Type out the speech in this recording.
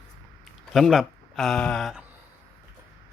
สำหรับ